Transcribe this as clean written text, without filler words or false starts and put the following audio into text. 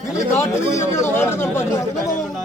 നിങ്ങൾ കാട്ടുനീതി തന്നെയാണോ വാർഡിൽ നടപ്പാക്കുന്നത്?